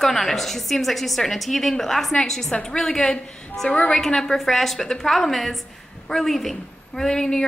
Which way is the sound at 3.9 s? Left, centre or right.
Centre.